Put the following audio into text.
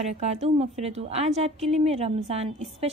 वबरकातुहू मग़फ़िरतुहू। आज आपके लिए मैं रमज़ान स्पेशल।